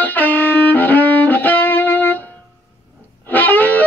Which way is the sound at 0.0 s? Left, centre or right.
Left.